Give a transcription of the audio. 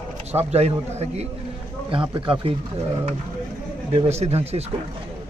साफ जाहिर होता है कि यहाँ पे काफ़ी व्यवस्थित ढंग से इसको।